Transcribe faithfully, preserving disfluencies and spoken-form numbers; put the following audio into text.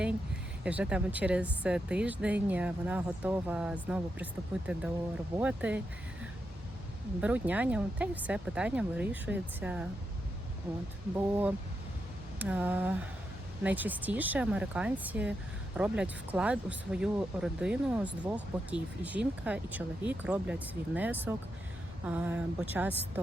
І вже там через тиждень вона готова знову приступити до роботи. Беруть няню, та й все, питання вирішується. От. Бо е, найчастіше американці роблять вклад у свою родину з двох боків. І жінка, і чоловік роблять свій внесок, е, бо часто.